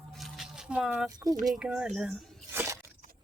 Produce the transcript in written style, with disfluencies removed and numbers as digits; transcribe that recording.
Mask ഉപയോഗിക്കുന്നത് നല്ലതാണ്.